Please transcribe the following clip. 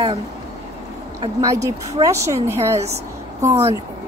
My depression has gone